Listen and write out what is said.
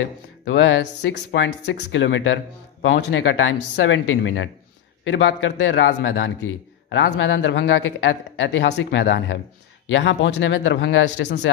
तो वह है 6.6 किलोमीटर, पहुंचने का टाइम 17 मिनट। फिर बात करते हैं राज मैदान की। राज मैदान दरभंगा के एक ऐतिहासिक मैदान है। यहाँ पहुँचने में दरभंगा स्टेशन से।